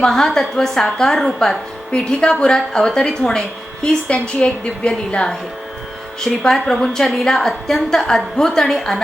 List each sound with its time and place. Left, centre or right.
0.0 s a woman's voice: centre